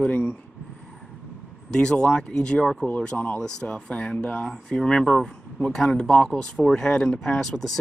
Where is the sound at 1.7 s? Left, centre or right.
Centre.